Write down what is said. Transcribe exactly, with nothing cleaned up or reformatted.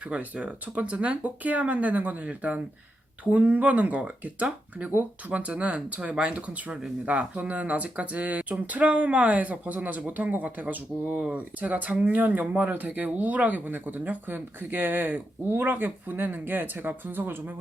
목표가 있어요. 첫 번째는 꼭 해야만 되는 거는 일단 돈 버는 거겠죠? 그리고 두 번째는 저의 마인드 컨트롤입니다. 저는 아직까지 좀 트라우마에서 벗어나지 못한 것 같아가지고 제가 작년 연말을 되게 우울하게 보냈거든요. 그, 그게 우울하게 보내는 게 제가 분석을 좀 해보니까.